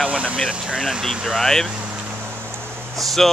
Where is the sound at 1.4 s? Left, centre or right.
Centre.